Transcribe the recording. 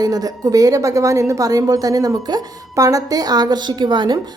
കുബേര ഭഗവാൻ എന്ന് പറയുമ്പോൾ തന്നെ നമുക്ക് പണത്തെ ആകർഷിക്കുവാനും